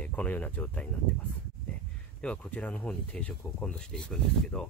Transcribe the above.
このような状態になってます。ね、ではこちらの方に定植を今度していくんですけど、